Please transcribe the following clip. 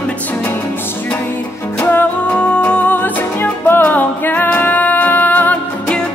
Between your street clothes and your ball gown, you.